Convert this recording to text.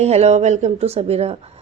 Hello, welcome to Sabeera.